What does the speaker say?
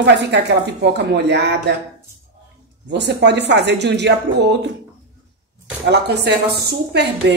Não vai ficar aquela pipoca molhada. Você pode fazer de um dia para o outro. Ela conserva super bem.